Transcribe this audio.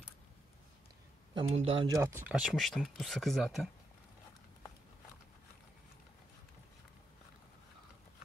Ben bunu daha önce açmıştım. Bu sıkı zaten.